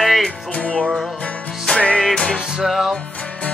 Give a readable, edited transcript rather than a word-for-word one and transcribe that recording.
Save the world, save yourself.